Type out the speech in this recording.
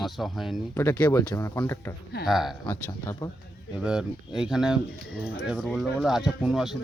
মাসও হয়নি। ওইটা কে বলছে, মানে কন্ট্রাক্টর? হ্যাঁ। আচ্ছা, তারপর? এবার এইখানে এবার বললো আচ্ছা কোনো অসুবিধা।